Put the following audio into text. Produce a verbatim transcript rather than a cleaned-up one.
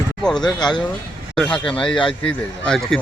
বড়দের কাজ হবে, থাকে না, এই আজকেই দেখলাম। আজকে।